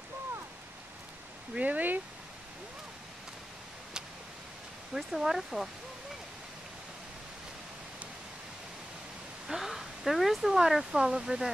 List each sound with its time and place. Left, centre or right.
1.6 s speech: right
4.9 s speech: centre
9.5 s speech: centre